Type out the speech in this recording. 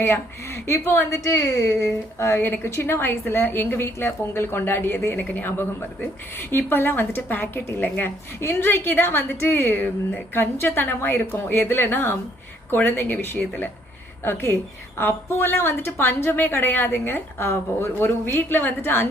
இல்லையா? இப்போ வந்துட்டு எனக்கு சின்ன வயசுல எங்கள் வீட்டில் பொங்கல் கொண்டாடியது எனக்கு ஞாபகம் வருது. இப்போல்லாம் வந்துட்டு பேக்கெட் இல்லைங்க. இன்றைக்கு தான் வந்துட்டு கஞ்சத்தனமாக இருக்கும். எதுலன்னா குழந்தைங்க விஷயத்தில். ஓகே, அப்போல்லாம் வந்துட்டு பஞ்சமே கிடையாதுங்க. ஒரு வீட்டில் வந்துட்டு